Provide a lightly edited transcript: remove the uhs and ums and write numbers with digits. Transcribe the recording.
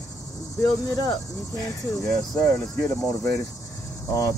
Building it up. You can too. Yes, sir. Let's get it, motivators.